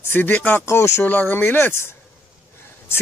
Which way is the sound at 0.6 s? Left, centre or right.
Left.